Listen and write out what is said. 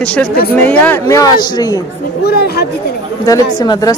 تيشيرت ب 100، 120. من أولى لحد 3. ده لبس مدرسة.